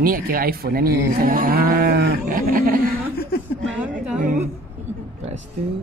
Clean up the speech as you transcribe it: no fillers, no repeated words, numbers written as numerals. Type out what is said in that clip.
Ni kira iPhone lah ni. Saya. Baru tahu. Lepas tu.